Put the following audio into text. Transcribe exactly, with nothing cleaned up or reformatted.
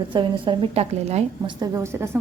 चवीनुसार मीठ टाकलेलं आहे. मस्त व्यवस्थित असं.